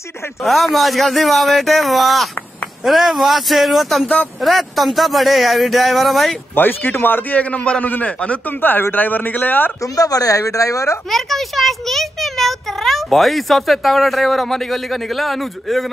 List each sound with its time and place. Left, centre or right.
0.4 s speech: centre
4.0 s a man's voice: centre
4.4 s speech: centre
6.5 s a man's voice: left
9.9 s a woman's voice: left
11.1 s a child's voice: centre